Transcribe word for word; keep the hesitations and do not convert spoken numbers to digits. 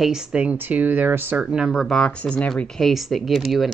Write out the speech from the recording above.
Case thing too. There are a certain number of boxes in every case that give you an